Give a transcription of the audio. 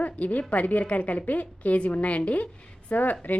ఇవి 10 బీరకాయలు కలిపి కేజీ ఉన్నాయండి. సో